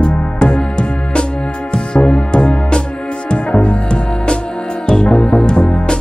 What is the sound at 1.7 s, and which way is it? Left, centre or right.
Music, left.